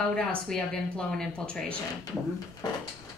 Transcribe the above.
Us, we have inflow and infiltration.